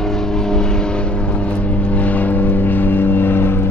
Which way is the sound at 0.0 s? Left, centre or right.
Centre.